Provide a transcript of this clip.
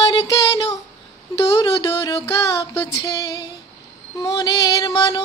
কেন দুরু দুরু কাঁপছে, মনের মানুষ।